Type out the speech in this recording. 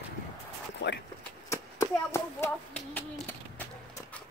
Record. Okay, I'm walking.